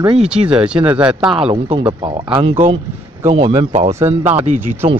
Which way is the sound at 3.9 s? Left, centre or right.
Centre.